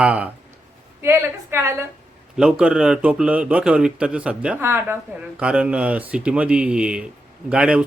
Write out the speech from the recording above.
हा. यायला कसं कळालं? लवकर टोपलं डोक्यावर विकतात ते सध्या. हा, डॉक्टर. कारण सिटीमध्ये गाड्या.